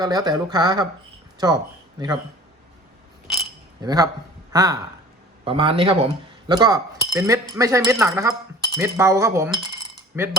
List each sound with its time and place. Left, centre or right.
0.0 s speech: centre
3.8 s a man's voice: centre